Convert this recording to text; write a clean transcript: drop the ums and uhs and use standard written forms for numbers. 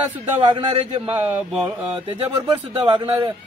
सुद्धा वागणारे जे तेज्या बरोबर सुद्धा वागणारे.